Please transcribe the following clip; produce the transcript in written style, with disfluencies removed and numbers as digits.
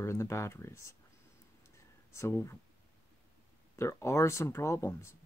In the batteries. So there are some problems.